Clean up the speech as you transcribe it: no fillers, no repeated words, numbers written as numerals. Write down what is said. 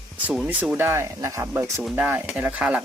ศูนย์มิซูได้นะครับ เบิกศูนย์ได้ในราคาหลัก